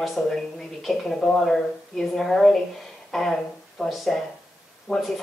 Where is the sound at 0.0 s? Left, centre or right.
Centre.